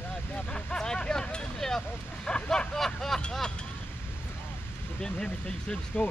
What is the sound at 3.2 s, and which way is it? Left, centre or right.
Vehicle, centre.